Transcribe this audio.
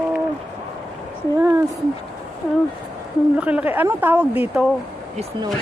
Yes. Ah, ang laki-laki. Ano tawag dito? Snow.